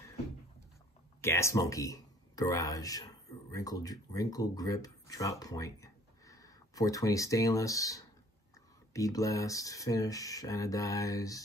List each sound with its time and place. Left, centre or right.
1.2 s speech: centre